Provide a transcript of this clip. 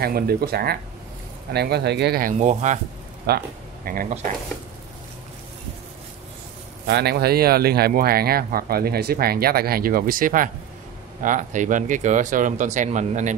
Hàng mình đều có sẵn á, anh em có thể ghé cái hàng mua ha. Đó, hàng đang có sẵn. Đó, anh em có thể liên hệ mua hàng ha, hoặc là liên hệ ship hàng, giá tại cửa hàng chưa gồm phí ship ha. Đó, thì bên cái cửa showroom Tonsen mình anh em.